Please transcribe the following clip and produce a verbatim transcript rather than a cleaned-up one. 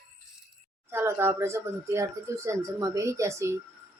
ચાલો તો આપણે જો બધું તૈયાર થઈ ગયું છે અને જમવા બેસી જશે.